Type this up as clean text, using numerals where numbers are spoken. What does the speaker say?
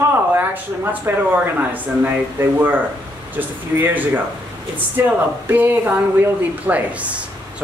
Hall are actually much better organized than they were just a few years ago. It's still a big, unwieldy place.